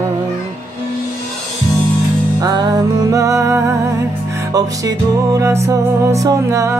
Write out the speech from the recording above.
아무 말 없이 돌아서서.